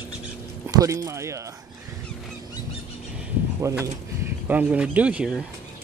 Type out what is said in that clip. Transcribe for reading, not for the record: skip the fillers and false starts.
Putting my what I'm going to do here.